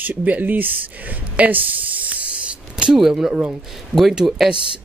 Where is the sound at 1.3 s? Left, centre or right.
Right.